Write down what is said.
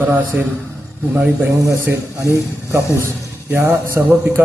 असेल, उन्हाळी भुईमुग असेल आणि कापूस या सर्व पिकां.